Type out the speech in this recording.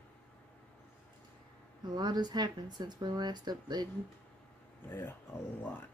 A lot has happened since we last updated. Yeah, a lot.